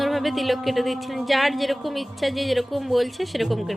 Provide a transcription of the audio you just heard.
সুন্দরভাবে তিলক কেটে দিচ্ছিলেন, যার যেরকম ইচ্ছা, যে যেরকম বলছে সেরকম।